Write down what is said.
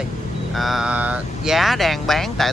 Giá đang bán tại.